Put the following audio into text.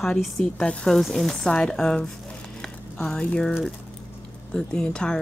Potty seat that goes inside of the entire